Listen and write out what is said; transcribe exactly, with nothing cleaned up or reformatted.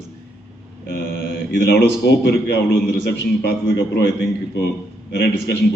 இதில் அவ்வளோ ஸ்கோப் இருக்குது. அவ்வளோ இந்த ரிசப்ஷன் பார்த்ததுக்கப்புறம் I think இப்போ நிறைய டிஸ்கஷன்.